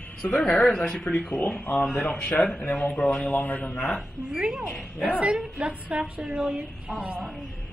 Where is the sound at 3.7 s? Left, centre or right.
Centre.